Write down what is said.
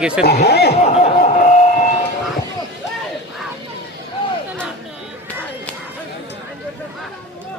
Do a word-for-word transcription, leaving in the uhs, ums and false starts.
ఆహా!